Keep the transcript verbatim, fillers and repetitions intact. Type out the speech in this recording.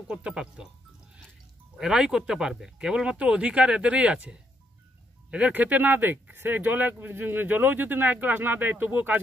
করতে পারতো, এরাই করতে পারবে, কেবলমাত্র অধিকার এদেরই আছে। এদের খেতে না দেখ, সে জল এক জলেও যদি না এক গ্লাস না দেয় তবুও কাজ।